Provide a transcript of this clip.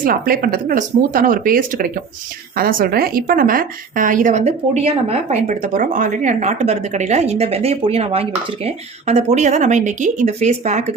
Apply பண்ணுறதுக்கு நல்ல ஸ்மூத்தான ஒரு பேஸ்ட் கிடைக்கும். அதான் சொல்கிறேன். இப்போ நம்ம இதை வந்து பொடியாக நம்ம பயன்படுத்த போகிறோம். ஆல்ரெடி நான் நாட்டு மருந்து கடையில் இந்த வெந்தய பொடியை நான் வாங்கி வச்சுருக்கேன். அந்த பொடியை தான் நம்ம இன்றைக்கி இந்த ஃபேஸ் பேக்குக்கு.